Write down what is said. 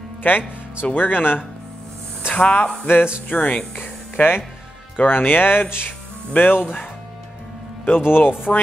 Okay, so we're gonna top this drink, okay? Go around the edge, build a little